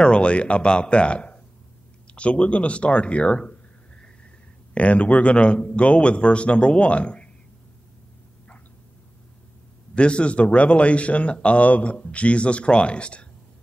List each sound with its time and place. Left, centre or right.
0.0 s speech: left
4.7 s speech: left
9.9 s speech: left